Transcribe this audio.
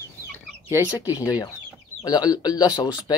E é isso aqui, gente, aí, ó. Olha só, os pés.